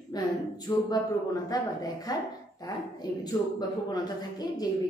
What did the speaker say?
ঝোঁক বা প্রবণতা বা দেখার তার ঝোঁক বা প্রবণতা থাকে যে।